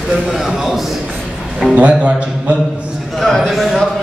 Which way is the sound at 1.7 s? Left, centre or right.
Right.